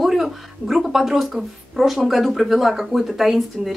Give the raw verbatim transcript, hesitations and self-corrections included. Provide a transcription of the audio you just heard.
Группа подростков в прошлом году провела какой-то таинственный